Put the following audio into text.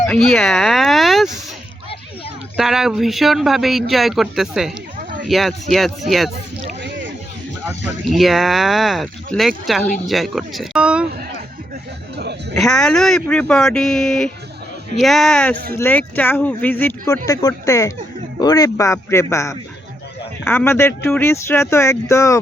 Yes, তারা ভীষণভাবে enjoy করতেছে। Yes, Lake Tahoe enjoy করছে। Hello everybody, yes, Lake Tahoe visit করতে করতে, ওরে বাপ রে বাপ, আমাদের টুরিস্টরা তো একদম।